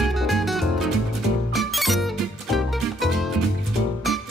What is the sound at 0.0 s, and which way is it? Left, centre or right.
Music, centre.